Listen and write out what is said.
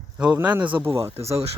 Головне не забувати, залишати.